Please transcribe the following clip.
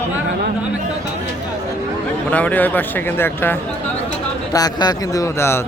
মোটামুটি ওই পাশে কিন্তু একটা টাকা কিন্তু দেওয়া।